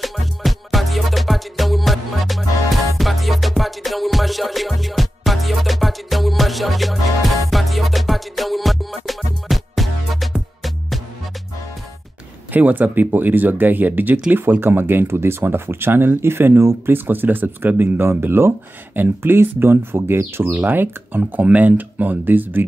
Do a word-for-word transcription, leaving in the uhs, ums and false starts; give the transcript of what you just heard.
Party after party, then we mash, mash, mash. Party after party, then we mash up the party after party, then we mash up the party after party, then we mash, mash, mash. Hey, what's up people, it is your guy here, D J Cliff. Welcome again to this wonderful channel. If you're new, please consider subscribing down below, and please don't forget to like and comment on this video.